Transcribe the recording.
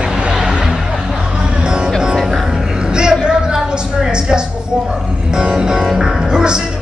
Don't say that. The American Idol Experience guest performer who received the